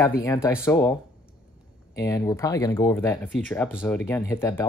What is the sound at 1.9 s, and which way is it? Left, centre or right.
Speech, centre.